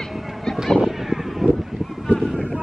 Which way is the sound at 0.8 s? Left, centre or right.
Centre.